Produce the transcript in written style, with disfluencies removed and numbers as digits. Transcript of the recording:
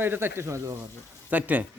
এটা 4টের সময় জবা করবো। 4টে।